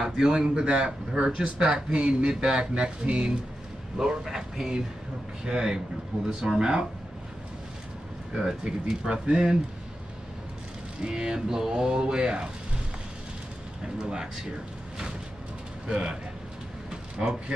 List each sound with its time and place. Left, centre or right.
0.0 s speech: centre
8.4 s speech: centre
11.0 s speech: right
14.0 s speech: centre
15.9 s speech: centre
16.9 s a sound: right